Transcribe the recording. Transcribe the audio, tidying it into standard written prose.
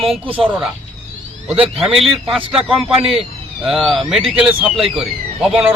অঙ্কুশ অরোরা, ওদের ফ্যামিলির 5টা কোম্পানি মেডিকেলে সাপ্লাই করে। পবন।